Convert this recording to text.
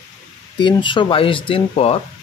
322 দিন পর।